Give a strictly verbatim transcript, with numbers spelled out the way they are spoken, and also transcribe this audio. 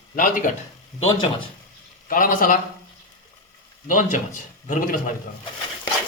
लाल तिखट दोन चमच, काळा मसाला दोन चमच, घरगुती मसाला मित्रांनो.